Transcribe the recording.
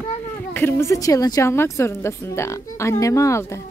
Kırmızı challenge almak zorundasın da. Anneme aldı.